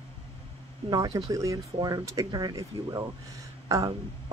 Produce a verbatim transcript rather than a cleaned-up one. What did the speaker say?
not completely informed, ignorant, if you will, um,